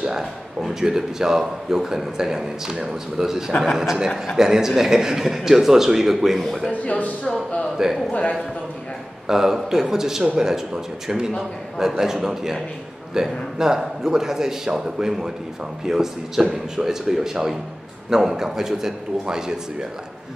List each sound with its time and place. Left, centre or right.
0.2 s a sound: centre
0.7 s a man's voice: centre
6.7 s speech: left
7.7 s a man's voice: centre
8.1 s a man's voice: left
9.3 s a man's voice: centre